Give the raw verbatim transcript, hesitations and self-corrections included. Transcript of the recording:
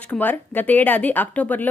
కుమార్ గత ఏడాది అక్టోబర్లో.